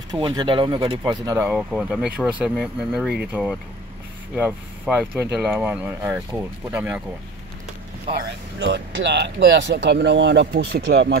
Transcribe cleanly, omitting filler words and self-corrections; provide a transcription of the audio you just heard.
$200 make a deposit in that account. I make sure I say me read it out. You have $520 one. Alright, cool. Put that in my account. Alright, blood clot. Go here, so come in, I want a pussy clot.